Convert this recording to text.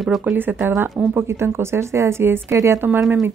El brócoli se tarda un poquito en cocerse, así es que quería tomarme mi